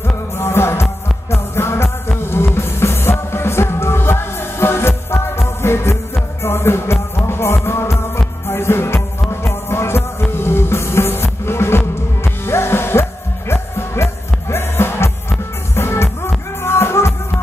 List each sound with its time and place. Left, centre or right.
0.4 s music: left